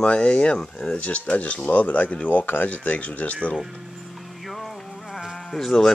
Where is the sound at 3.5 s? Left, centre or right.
Centre.